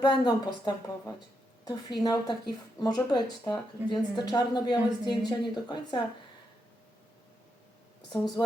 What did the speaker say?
Będą postępować. To finał taki może być, tak? Więc te czarno-białe zdjęcia nie do końca są złe.